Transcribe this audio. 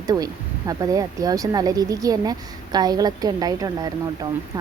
പോയി. അപ്പോൾ അതേ അത്യാവശ്യം നല്ല രീതിക്ക് തന്നെ കായ്കളൊക്കെ ഉണ്ടായിട്ടുണ്ടായിരുന്നു കേട്ടോ.